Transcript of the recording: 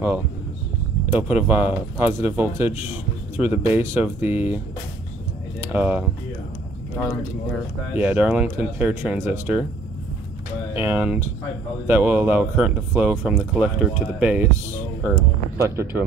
Well, it'll put a positive voltage through the base of the Darlington pair. Yeah, Darlington pair transistor, and that will allow current to flow from the collector to the base, or collector to